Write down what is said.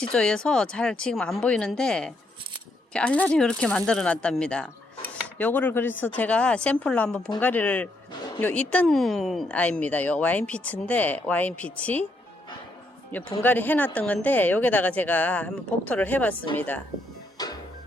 조에서 잘 지금 안 보이는데 이렇게 알알이 이렇게 만들어 놨답니다. 요거를 그래서 제가 샘플로 한번 분갈이를 요 있던 아이입니다. 요 와인 피치인데 와인 피치 요 분갈이 해놨던 건데 여기다가 제가 한번 복토를 해봤습니다.